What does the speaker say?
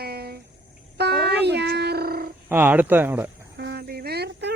ആ, അടുത്ത അവിടെ.